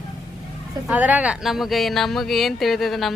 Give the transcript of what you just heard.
ಅದ್ರಾಗ ನಮಗೆ ಏನು ತಿಳಿತದ. ನಮ್ಮ.